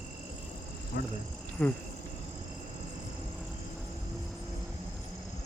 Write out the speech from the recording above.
ಮಾಡಿದೆ. ಹ್ಞೂ.